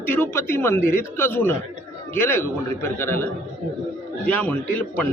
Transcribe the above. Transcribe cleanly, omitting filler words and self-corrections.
तिरुपती मंदिर इतकं जुनं गेलंय का कोण रिपेअर करायला? उद्या म्हणतील.